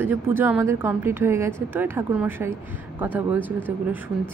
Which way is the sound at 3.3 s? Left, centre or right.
Centre.